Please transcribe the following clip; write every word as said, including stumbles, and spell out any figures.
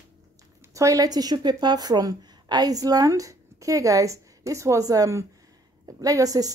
Toilet tissue paper from Iceland. Okay guys, this was um let's just say.